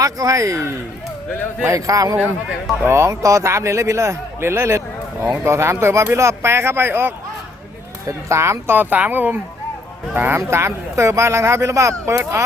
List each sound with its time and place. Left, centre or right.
0.0 s speech: right
1.6 s speech: right